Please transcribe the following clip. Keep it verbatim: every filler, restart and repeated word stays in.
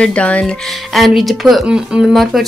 Done, and we put Mod Podge.